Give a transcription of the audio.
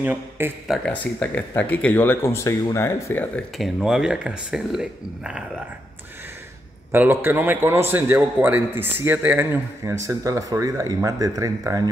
Esta casita que está aquí, que yo le conseguí una a él, fíjate, que no había que hacerle nada. Para los que no me conocen, llevo 47 años en el centro de la Florida y más de 30 años.